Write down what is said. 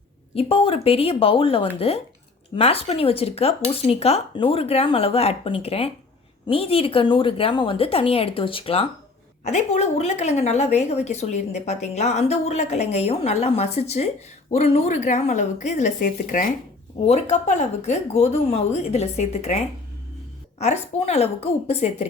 இப்போ ஒரு பெரிய பவுலில் வந்து மேஷ் பண்ணி வச்சுருக்க பூசணிக்காய் 100 கிராம் அளவு ஆட் பண்ணிக்கிறேன். மீதி இருக்க 100 கிராமை வந்து தனியாக எடுத்து வச்சுக்கலாம். அதே போல் உருளைக்கிழங்கு நல்லா வேக வைக்க சொல்லியிருந்தேன் பார்த்தீங்களா, அந்த உருளைக்கிழங்கையும் நல்லா மசிச்சு ஒரு 100 கிராம் அளவுக்கு இதில் சேர்த்துக்கிறேன். ஒரு கப் அளவுக்கு கோதுமை மாவு இதில் சேர்த்துக்கிறேன். அரை ஸ்பூன் அளவுக்கு உப்பு சேர்த்துருக்கேன்.